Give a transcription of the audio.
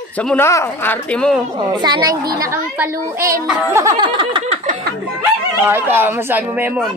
Sa mo na, arte mo. Oh. Sana hindi na kami paluin. Ah, ikaw, masabi mo, Memon.